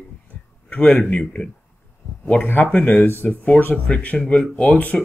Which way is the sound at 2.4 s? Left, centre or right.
Left.